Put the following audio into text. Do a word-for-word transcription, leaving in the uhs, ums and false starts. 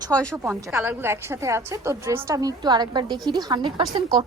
ছয়শো পঞ্চাশ। কালারগুলো একসাথে আছে। তো ড্রেসটা আমি একটু আরেকবার দেখিয়ে দিই। Hundred percent.